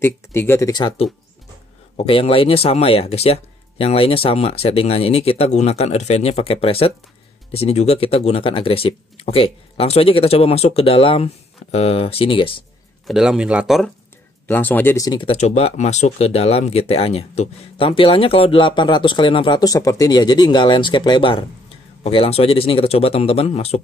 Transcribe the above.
3.1. Oke, yang lainnya sama ya guys ya. Yang lainnya sama settingannya. Ini kita gunakan advance-nya pakai preset. Di sini juga kita gunakan agresif. Oke, langsung aja kita coba masuk ke dalam sini guys. Ke dalam Winlator. Langsung aja di sini kita coba masuk ke dalam GTA-nya. Tuh, tampilannya kalau 800 kali 600 seperti ini ya. Jadi nggak landscape lebar. Oke, langsung aja di sini kita coba teman-teman masuk.